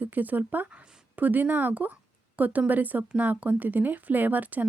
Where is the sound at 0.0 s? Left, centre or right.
Right.